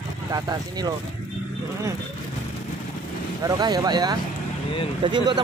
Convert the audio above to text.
Ke atas ini loh. Barokah ya Pak ya. Amin. Jadi untuk